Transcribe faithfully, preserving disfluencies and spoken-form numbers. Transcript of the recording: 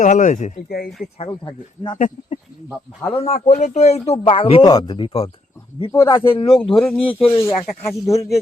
ভালো হয়েছে। এটা এইটা ছাগল থাকে না, ভা- ভালো না করলে তো এই তো বাঘ বিপদ বিপদ। বিপদ আছে, লোক ধরে নিয়ে চলে যাবে, একটা খাসি ধরে নিয়ে।